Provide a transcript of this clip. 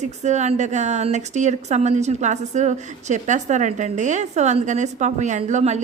6 and next ఇయర్కి సంబంధించిన classes చెప్పేస్తారంటండి. So అందుకనేసి పాపం ఎండలో మళ్ళీ.